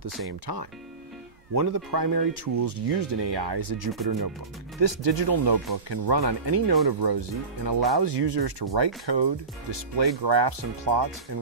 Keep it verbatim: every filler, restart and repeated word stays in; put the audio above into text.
The same time. One of the primary tools used in A I is a Jupyter Notebook. This digital notebook can run on any node of Rosie and allows users to write code, display graphs and plots, and